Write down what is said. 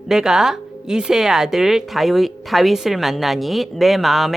내가 이새의 아들 다윗을 만나니 내 마음에